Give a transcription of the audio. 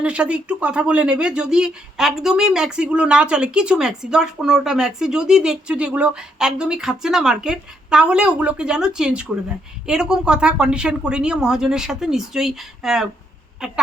সাথে একটু কথা বলে নেবে। যদি একদমই ম্যাক্সিগুলো না চলে, কিছু ম্যাক্সি 10-15টা ম্যাক্সি যদি দেখছো যেগুলো একদমই খাচ্ছে না মার্কেট, তাহলে ওগুলোকে যেন চেঞ্জ করে দেয়। এরকম কথা কন্ডিশন করে নিয়ে মহাজনের সাথে নিশ্চয়ই একটা।